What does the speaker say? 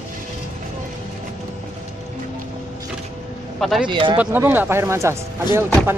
Pak tadi sempat ngomong nggak Pak Hermansyah? Ada ucapan.